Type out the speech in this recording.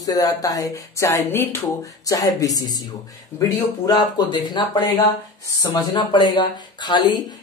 जाता है, चाहे नीट हो चाहे बीसीसी हो। वीडियो पूरा आपको देखना पड़ेगा, समझना पड़ेगा। खाली।